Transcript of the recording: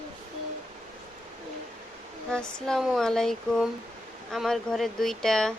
আসসালামু আলাইকুম। আমার ঘরে দুইটা।